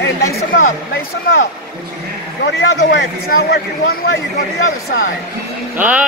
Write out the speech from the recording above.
Hey, lace them up, lace them up. Go the other way. If it's not working one way, you go the other side.